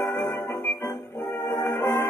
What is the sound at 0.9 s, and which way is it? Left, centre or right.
Music, left.